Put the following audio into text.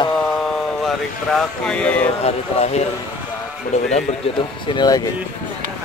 Oh, hari terakhir. Hari terakhir. Mudah-mudahan berjodoh ke sini lagi.